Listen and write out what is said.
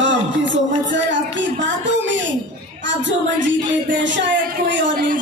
Thank you so much sir. आपकी बातों में आप जो मन जीत लेते हैं शायद कोई और नहीं।